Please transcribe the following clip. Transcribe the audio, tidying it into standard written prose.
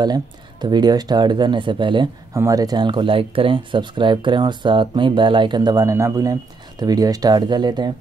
वाले हैं। तो वीडियो स्टार्ट करने से पहले हमारे चैनल को लाइक करें, सब्सक्राइब करें और साथ में ही बेल आइकन दबाना ना भूलें। तो वीडियो स्टार्ट कर लेते हैं।